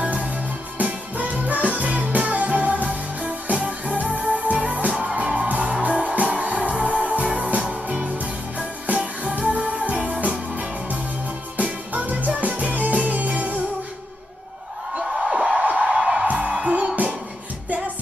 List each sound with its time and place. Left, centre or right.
0.0 s music: right
15.0 s a sound: centre
15.6 s music: right
15.9 s music: centre
16.3 s music: right